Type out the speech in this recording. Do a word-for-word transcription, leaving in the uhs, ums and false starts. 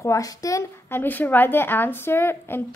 Question, and we should write the answer in.